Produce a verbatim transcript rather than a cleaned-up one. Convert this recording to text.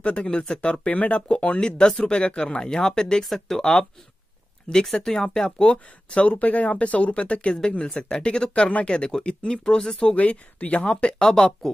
तक मिल सकता है और पेमेंट आपको ओनली दस रुपए का करना है। यहाँ पे देख सकते हो आप देख सकते हो यहाँ पे आपको सौ रुपए का यहाँ पे सौ रुपए तक कैशबैक मिल सकता है, ठीक है। तो करना क्या है, देखो इतनी प्रोसेस हो गई तो यहाँ पे अब आपको।